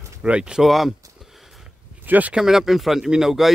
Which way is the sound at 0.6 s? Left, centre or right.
Centre.